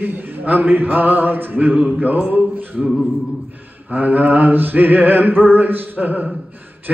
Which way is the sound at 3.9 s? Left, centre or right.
Right.